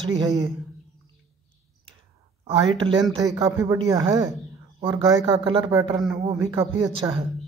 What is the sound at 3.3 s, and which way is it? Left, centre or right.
Speech, centre.